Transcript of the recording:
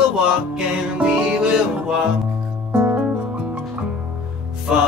Walk and we will walk.